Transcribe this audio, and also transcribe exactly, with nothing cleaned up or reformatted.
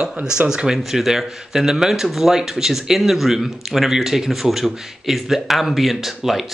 And the sun's coming through there, then the amount of light which is in the room whenever you're taking a photo is the ambient light.